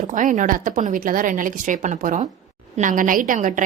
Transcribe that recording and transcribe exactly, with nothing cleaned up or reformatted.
இருக்கோம். என்னோட அத்தை பொண்ணு வீட்டில் தான் ரெண்டு நாளைக்கு ஸ்டே பண்ண போகிறோம். நாங்கள் நைட் அங்கே.